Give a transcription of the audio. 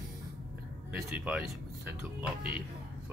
Mystery bodies were sent to Bobby.